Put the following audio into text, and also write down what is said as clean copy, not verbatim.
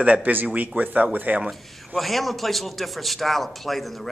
That busy week with Hamline. Well, Hamline plays a little different style of play than the